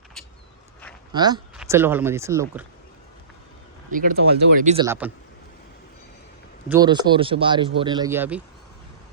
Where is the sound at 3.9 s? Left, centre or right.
Right.